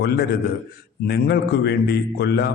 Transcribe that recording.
കൊല്ലരുത്, നിങ്ങൾക്കു വേണ്ടി.